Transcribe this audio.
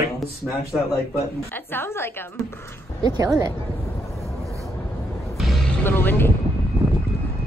Smash that like button. That sounds like him. You're killing it. A little windy.